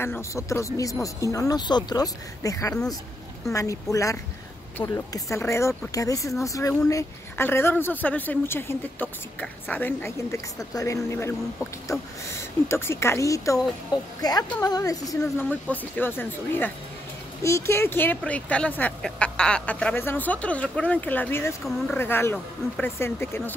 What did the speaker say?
A nosotros mismos y no nosotros dejarnos manipular por lo que está alrededor, porque a veces nos reúne alrededor de nosotros, a veces hay mucha gente tóxica, ¿saben? Hay gente que está todavía en un nivel un poquito intoxicadito o que ha tomado decisiones no muy positivas en su vida y que quiere proyectarlas a través de nosotros. Recuerden que la vida es como un regalo, un presente que nosotros